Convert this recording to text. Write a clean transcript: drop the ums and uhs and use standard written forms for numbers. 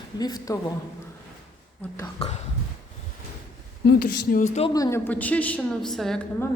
Ліфтова. Отак. Внутрішнє оздоблення почищено, все, як на мене.